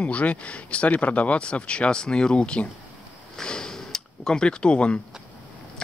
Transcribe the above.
Уже и стали продаваться в частные руки. Укомплектован.